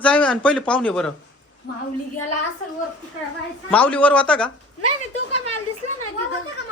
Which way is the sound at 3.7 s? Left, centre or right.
Centre.